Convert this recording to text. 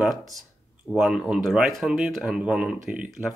Nuts, one on the right-handed and one on the left.